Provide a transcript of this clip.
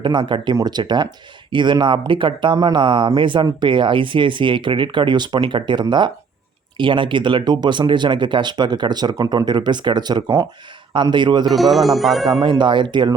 நான் கட்டி முடிச்சிட்டேன். இது நான் அப்படி கட்டாமல் நான் Amazon Pay ICICI credit card use பண்ணி கட்டியிருந்தா எனக்கு இதில் 2% எனக்கு கேஷ்பேக் கிடச்சிருக்கும், 20 ருபீஸ் கிடச்சிருக்கும். அந்த 20 ரூபாவை நான் பார்க்காம இந்த 1700.